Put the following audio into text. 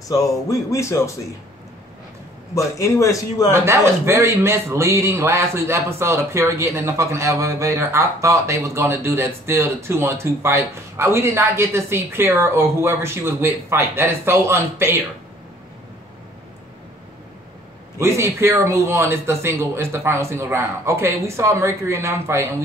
So we shall see. But anyway, see you guys. But that was very misleading last week's episode of Pyrrha getting in the fucking elevator. I thought they was gonna do that still, the 2-on-2 fight. We did not get to see Pyrrha or whoever she was with fight. That is so unfair. We see Pyrrha move on. It's the final single round. Okay, we saw Mercury and them fight, and we